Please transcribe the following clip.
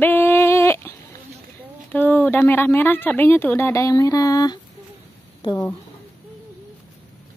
Tuh udah merah-merah cabenya tuh, udah ada yang merah. Tuh.